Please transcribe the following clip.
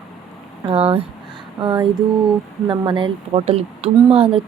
ಇದು ನಮ್ಮ ಮನೇಲಿ ಪಾಟಲ್ಲಿ ತುಂಬ ಅಂದರೆ.